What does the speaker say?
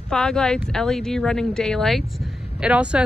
Fog lights, LED running daylights. It also